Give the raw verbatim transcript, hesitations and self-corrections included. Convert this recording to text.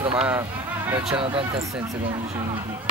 Ma c'erano tante assenze, come dicevi tu.